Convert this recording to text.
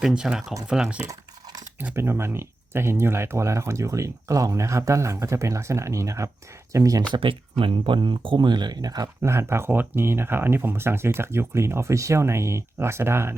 เป็นฉลากของฝรั่งเศส นะเป็นประมาณนี้ จะเห็นอยู่หลายตัวแล้วนะของ Ugreen กล่องนะครับ ด้านหลังก็จะเป็นลักษณะนี้นะครับ จะมีเขียนสเปคเหมือนบนคู่มือเลยนะครับ รหัสบาร์โค้ดนี้นะครับ อันนี้ผมสั่งซื้อจาก Ugreen Official ใน Lazada.